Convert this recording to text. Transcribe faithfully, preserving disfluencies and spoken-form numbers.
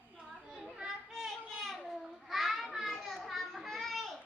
กินคาเฟ่แก้วหนึ่งครับมาจะทำให้